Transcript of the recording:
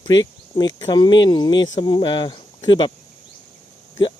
พริก มีขมิ้น มีสมคือแบบ คือ